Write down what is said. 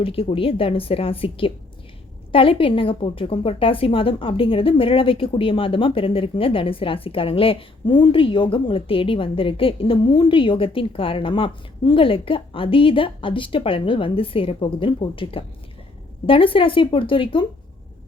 துடிக்கக்கூடிய தனுசு ராசிக்கு தலைப்பு என்னங்க போட்டிருக்கோம்? புரட்டாசி மாதம் அப்படிங்கிறது மிரள வைக்கக்கூடிய மாதமாக பிறந்திருக்குங்க தனுசு ராசிக்காரங்களே. 3 யோகம் உங்களை தேடி வந்திருக்கு. இந்த 3 யோகத்தின் காரணமாக உங்களுக்கு அதீத அதிர்ஷ்ட பலன்கள் வந்து சேரப்போகுதுன்னு போட்டிருக்கேன். தனுசு ராசியை பொறுத்த வரைக்கும்